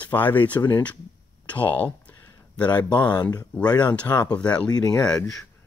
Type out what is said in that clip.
5/8 of an inch tall that I bond right on top of that leading edge.